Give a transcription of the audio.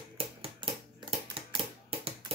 (no speech)